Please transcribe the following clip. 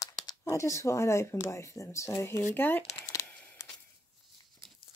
I just thought I'd open both of them. So here we go.